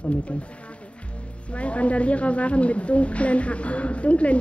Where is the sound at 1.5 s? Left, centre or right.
Left.